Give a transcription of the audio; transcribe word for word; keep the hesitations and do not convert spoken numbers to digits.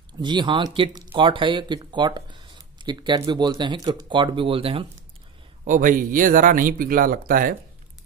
जी हाँ, kit cot है ये, kit cot, Kit Kat भी बोलते हैं, किट कॉट भी बोलते हैं। ओ भाई ये ज़रा नहीं पिघला लगता है।